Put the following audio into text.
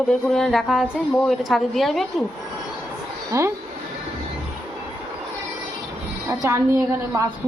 বের করে রাখা আছে। বউ এটা ছাদে দিয়ে আসবে একটু। হ্যাঁ, আর চাটনি এখানে মাছ।